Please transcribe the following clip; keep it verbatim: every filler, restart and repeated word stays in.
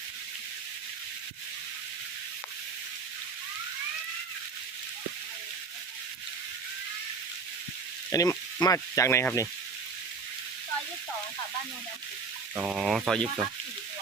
อันนี้มาจากไหนครับนี่ ซอยยี่สิบสองค่ะ บ้านโนนยางขุด อ๋อซอยยี่สิบสอง สี่ตัว